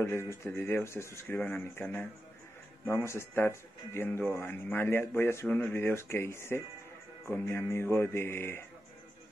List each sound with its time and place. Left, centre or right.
0.0 s speech: left
1.3 s speech: left
3.1 s speech: left